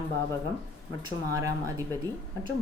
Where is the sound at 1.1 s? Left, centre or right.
Centre.